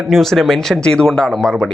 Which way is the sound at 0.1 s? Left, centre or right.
Centre.